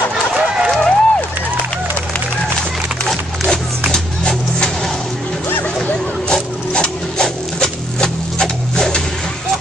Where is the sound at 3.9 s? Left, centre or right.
Centre.